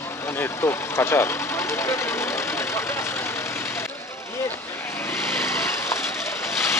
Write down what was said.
17 Qaçar.